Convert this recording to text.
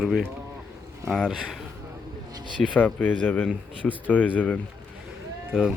করবে আর শিফা পেয়ে যাবেন, সুস্থ হয়ে যাবেন। তো।